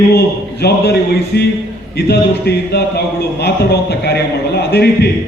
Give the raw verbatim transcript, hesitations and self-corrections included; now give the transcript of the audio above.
ನೀವು ಜವಾಬ್ದಾರಿ ವಹಿಸಿ ಹಿತದೃಷ್ಟಿಯಿಂದ ತಾವುಗಳು ಮಾತಾಡುವಂತ ಕಾರ್ಯ ಮಾಡಲ್ಲ. ಅದೇ ರೀತಿ.